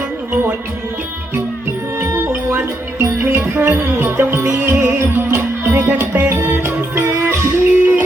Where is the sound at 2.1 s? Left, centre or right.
Right.